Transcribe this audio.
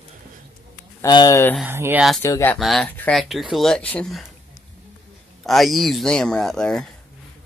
Yeah, I still got my tractor collection. I use them right there.